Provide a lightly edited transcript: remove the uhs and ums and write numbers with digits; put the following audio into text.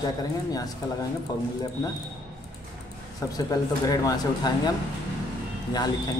क्या करेंगे हम यहाँ इसका लगाएंगे फॉर्मूले अपना। सबसे पहले तो ग्रेड वहाँ से उठाएंगे हम, यहाँ लिखेंगे।